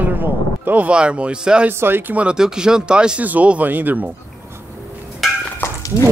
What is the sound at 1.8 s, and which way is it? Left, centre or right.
Speech, right.